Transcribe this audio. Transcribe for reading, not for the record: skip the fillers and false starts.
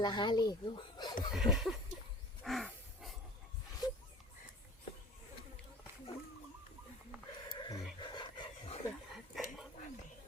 ละหาเลขอยู่